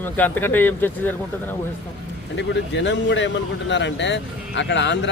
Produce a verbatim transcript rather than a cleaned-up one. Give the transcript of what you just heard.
ఇంకా అంతకంటే ఏం చర్చ జరుగుతుందని ఊహిస్తాం. అంటే ఇప్పుడు జనం కూడా ఏమనుకుంటున్నారంటే అక్కడ ఆంధ్ర.